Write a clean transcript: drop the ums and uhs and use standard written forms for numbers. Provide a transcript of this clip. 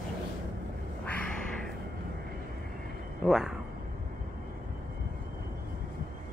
Wow.